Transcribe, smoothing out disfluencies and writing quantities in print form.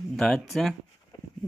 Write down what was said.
Date.